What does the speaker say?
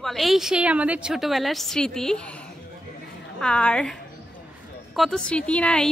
এই সেই আমাদের ছোটবেলার স্মৃতি, আর কত স্মৃতি না এই।